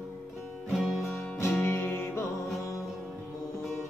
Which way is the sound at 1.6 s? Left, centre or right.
Left.